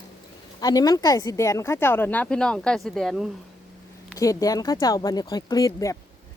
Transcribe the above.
อันนี้มันใกล้สิแดนเข้าเจ้าแล้วนะพี่น้องใกล้สิแดน เขตแดนเข้าเจ้าบัดนี้ข่อยกรีดแบบ